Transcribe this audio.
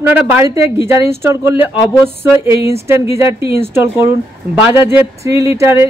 আপনারা বাড়িতে geyser install করলে অবশ্যই এই ইনস্ট্যান্ট গিজারটি ইনস্টল করুন। বাজাজের 3 লিটারের।